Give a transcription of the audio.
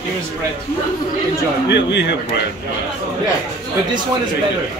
Here's bread. Enjoy. Yeah, we have bread. Yeah, but this one is better.